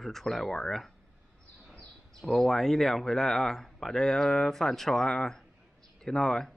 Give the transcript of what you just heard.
是出来玩啊。我晚一点回来啊，把这些饭吃完啊，听到没？